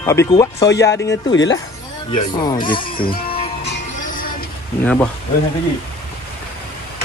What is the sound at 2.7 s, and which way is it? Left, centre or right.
Speech, left.